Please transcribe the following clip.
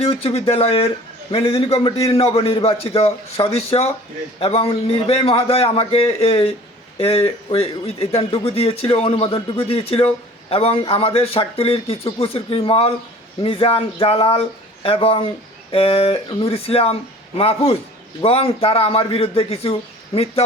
উচ্চ বিদ্যালয়ের ম্যানেজিং কমিটির নবনির্বাচিত সদস্য এবং নির্বাহী মহোদয় আমাকে এই ইদানটুকু দিয়েছিল, অনুমোদনটুকু দিয়েছিল এবং আমাদের শাকতলীর কিছু কুচুরকি মহল মিজান, জালাল এবং নুর ইসলাম, মাহফুজ গং তারা আমার বিরুদ্ধে কিছু মিথ্যা।